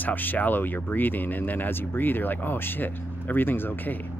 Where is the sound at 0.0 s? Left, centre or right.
Left.